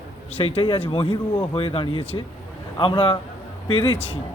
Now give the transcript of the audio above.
সেইটাই আজ মহিরুহ হয়ে দাঁড়িয়েছে। আমরা পেরেছি।